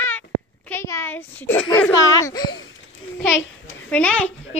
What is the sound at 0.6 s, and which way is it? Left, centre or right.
A woman's voice, centre.